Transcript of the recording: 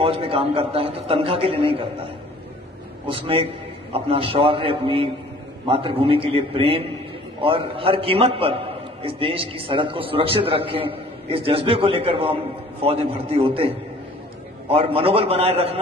फौज में काम करता है तो तनख्वाह के लिए नहीं करता है, उसमें अपना शौर्य, अपनी मातृभूमि के लिए प्रेम और हर कीमत पर इस देश की सरहद को सुरक्षित रखें, इस जज्बे को लेकर वो हम फौज में भर्ती होते हैं। और मनोबल बनाए रखना।